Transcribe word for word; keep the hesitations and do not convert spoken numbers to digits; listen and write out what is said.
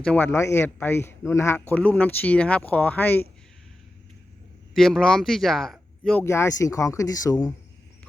จังหวัดร้อยเอ็ดไปนู่นนะฮะคนลุ่มน้ำชีนะครับ ขอให้ เตรียมพร้อมที่จะโยกย้ายสิ่งของขึ้นที่สูง